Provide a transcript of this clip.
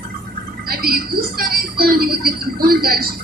На берегу старые здания, вот где труба дальше.